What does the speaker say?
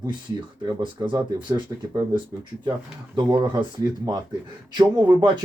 Усіх, треба сказати, все ж таки певне співчуття до ворога слід мати. Чому ви бачите?